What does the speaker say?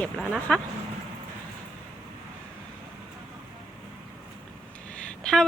ก็บแล้วนะคะ ถ้า